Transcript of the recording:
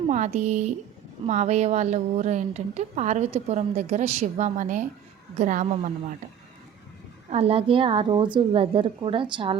మాది మావయ్య వాళ్ళ ఊరు ఏంటంటే పార్వతీపురం దగ్గర శివం అనే గ్రామం అన్నమాట. అలాగే ఆ రోజు వెదర్ కూడా చాలా.